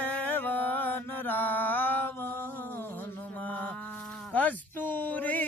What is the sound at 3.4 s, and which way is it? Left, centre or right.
Music, left.